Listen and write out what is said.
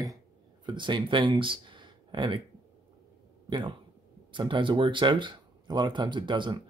For the same things, and it, you know, sometimes it works out, a lot of times it doesn't.